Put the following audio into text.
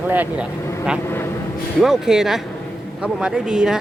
แรกนี่แหละนะ ถือว่าโอเคนะ ทำออกมาได้ดีนะ